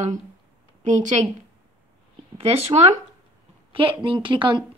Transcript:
Then you take this one. Okay, then click on.